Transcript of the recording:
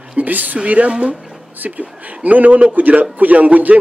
Mbisubiramo, sibyo? Noneho no kugira ngo njye.